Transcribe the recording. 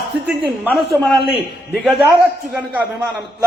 స్థితికి మనసు మనల్ని దిగజారచ్చు కనుక అభిమానం.